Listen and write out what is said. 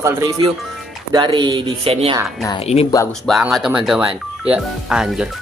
Bakal review dari desainnya. Nah, ini bagus banget teman-teman. Ya, anjir.